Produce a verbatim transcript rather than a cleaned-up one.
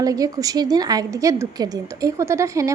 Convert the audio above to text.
গিয়ে খুশির দিন, আর একদিকে দুঃখের দিন। তো এই কথাটা খেনে।